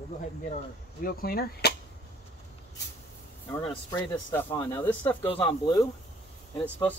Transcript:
We'll go ahead and get our wheel cleaner, and we're going to spray this stuff on. Now this stuff goes on blue, and it's supposed